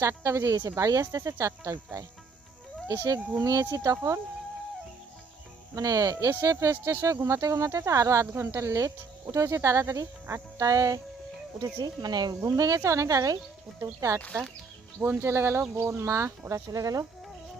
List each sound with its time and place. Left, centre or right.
0.0 s speech: right
3.4 s speech: right
5.7 s speech: right
6.4 s speech: right
8.3 s speech: right
11.6 s speech: right
12.4 s speech: right
15.0 s speech: right